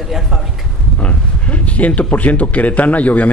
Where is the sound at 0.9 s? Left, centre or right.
Left.